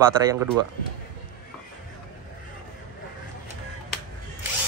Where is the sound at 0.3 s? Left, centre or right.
Centre.